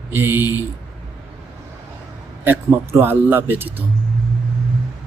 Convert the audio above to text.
এই একমাত্র আল্লাহ ব্যতীত।